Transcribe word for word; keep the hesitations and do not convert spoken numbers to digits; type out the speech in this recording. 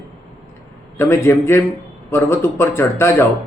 તમે જેમ જેમ પર્વત ઉપર ચડતા જાઓ.